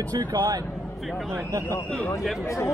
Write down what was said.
Too kind. Too kind.